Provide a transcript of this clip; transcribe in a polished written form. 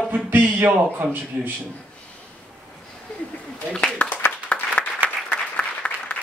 What would be your contribution? Thank you.